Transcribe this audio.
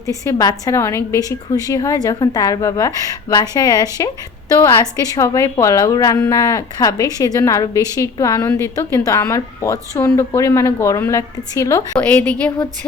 বাচ্চারা অনেক বেশি খুশি হয় যখন তার বাবা বাসায় আসে। তো আজকে সবাই পোলাও রান্না খাবে, সেজন্য আরও বেশি একটু আনন্দিত। কিন্তু আমার প্রচণ্ড পরিমাণে গরম লাগতেছিল। তো এইদিকে হচ্ছে।